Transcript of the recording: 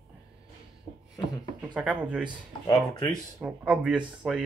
Looks like apple juice. Apple juice. Well, obviously.